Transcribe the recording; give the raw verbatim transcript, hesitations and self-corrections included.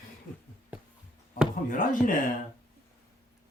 아, 한 열한 시네.